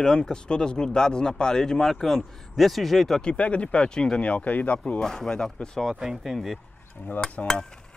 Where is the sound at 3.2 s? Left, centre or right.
Left.